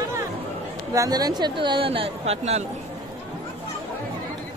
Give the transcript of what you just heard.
రంజరం చెట్టు కదన్న పట్నాలు.